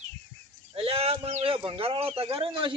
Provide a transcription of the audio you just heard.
એટલે મારો એ ભંગારવાળો તગારો નાખી.